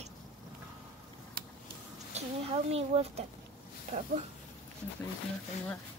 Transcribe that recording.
Can you help me with the purple? There's nothing left.